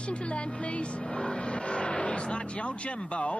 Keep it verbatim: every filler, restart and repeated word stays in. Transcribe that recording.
To land, please. Is that Yojimbo?